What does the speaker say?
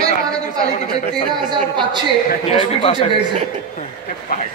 महानगरपालिकेचे 13,500 हॉस्पिटलचे बेड्स आहेत.